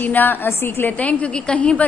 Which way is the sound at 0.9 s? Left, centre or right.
Left.